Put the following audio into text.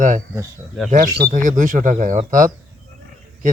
150 থেকে 200 টাকায়, অর্থাৎ।